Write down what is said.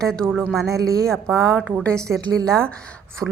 ಧೂಳು ಮನೇಲಿ. ಅಪ್ಪ 2 ಡೇಸ್ ಇರಲಿಲ್ಲ. ಫುಲ್.